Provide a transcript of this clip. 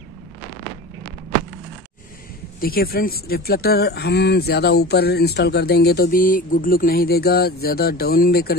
देखिए friends, reflector हम ज़्यादा ऊपर इंस्टॉल कर देंगे तो भी गुड लुक नहीं देगा, ज़्यादा डाउन में कर।